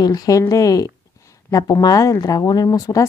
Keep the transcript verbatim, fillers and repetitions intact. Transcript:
El gel de la pomada del dragón, hermosuras.